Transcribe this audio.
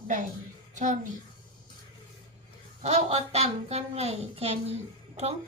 ได้เท่านี้ เขาเอาตั้งกันไว้แค่นี้ ท้อง